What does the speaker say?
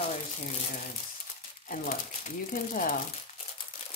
Colors here, you guys. And look, you can tell.